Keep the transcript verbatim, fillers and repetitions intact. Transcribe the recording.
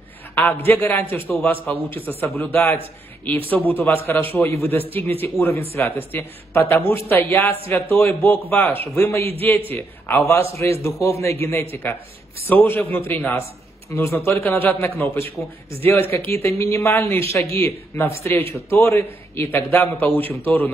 А где гарантия, что у вас получится соблюдать, и все будет у вас хорошо, и вы достигнете уровень святости? Потому что я святой Бог ваш, вы мои дети, а у вас уже есть духовная генетика. Все уже внутри нас. Нужно только нажать на кнопочку, сделать какие-то минимальные шаги навстречу Торы, и тогда мы получим Тору.